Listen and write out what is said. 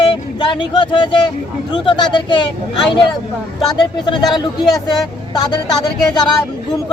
যারা নিখোঁজ হয়েছে দ্রুত তাদেরকে আইনের, তাদের পেছনে যারা লুকিয়ে আছে তাদেরকে যারা গুম।